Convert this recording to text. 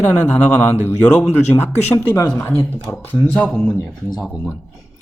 라는 단어가 나왔는데 여러분들 지금 학교 시험 대비하면서 많이 했던 바로 분사구문이에요. 분사구문.